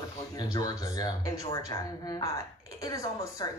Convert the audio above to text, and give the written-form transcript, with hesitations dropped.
In Georgia, yeah. In Georgia. It is almost certain.